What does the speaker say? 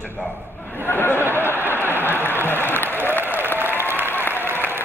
Took off.